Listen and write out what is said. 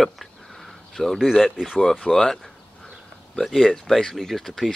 So I'll do that before I fly it. But yeah, it's basically just a piece.